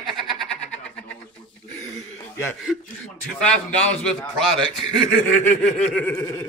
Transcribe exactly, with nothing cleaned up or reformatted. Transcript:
Yeah, two thousand dollars worth of product.